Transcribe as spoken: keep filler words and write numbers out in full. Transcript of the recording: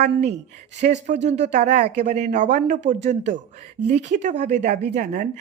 পাননি। শেষ পর্যন্ত তারা একেবারে নবান্ন পর্যন্ত লিখিতভাবে দাবি জানান।